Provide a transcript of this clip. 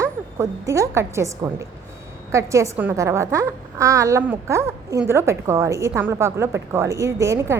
కొద్దిగా కట్ చేసుకోండి. కట్ చేసుకున్న తర్వాత ఆ అల్లం ముక్క ఇందులో పెట్టుకోవాలి, ఈ తమలపాకులో పెట్టుకోవాలి. ఇది దేనికంటే